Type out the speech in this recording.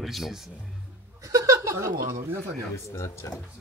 嬉しいですね。あ、でも皆さんにはってなっちゃう。